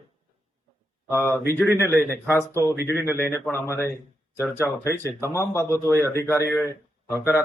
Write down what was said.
વીજળીને લઈને, ખાસ તો વીજળીને લઈને પણ અમારે ચર્ચાઓ થઈ છે. તમામ બાબતો એ અધિકારીઓએ હકારાત્મક.